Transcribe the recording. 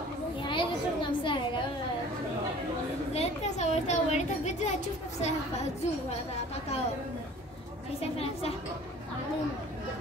هي عايزة تشوف نفسها، لو انت صورتها ووريتها فيديو هتشوف نفسها فهتزور هتقطعها. هي شايفة نفسها عموما.